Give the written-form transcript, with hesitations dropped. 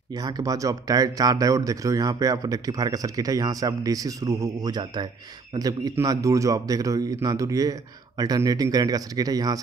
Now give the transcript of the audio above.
यहाँ के बाद जो आप चार डायोड देख रहे हो, यहाँ पे आप रेक्टिफायर का सर्किट है, यहाँ से आप डीसी शुरू हो जाता है। मतलब इतना दूर जो आप देख रहे हो, इतना दूर ये अल्टरनेटिंग करंट का सर्किट है। यहाँ से।